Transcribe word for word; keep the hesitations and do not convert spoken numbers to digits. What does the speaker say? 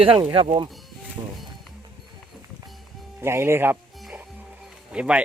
อยู่ทางนี้ครับผม ใหญ่เลยครับ เก็บไว้